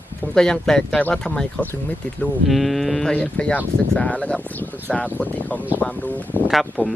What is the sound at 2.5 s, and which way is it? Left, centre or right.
Speech, centre.